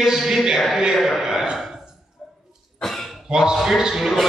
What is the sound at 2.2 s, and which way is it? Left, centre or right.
Dog, centre.